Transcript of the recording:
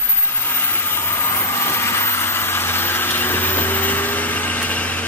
(no speech)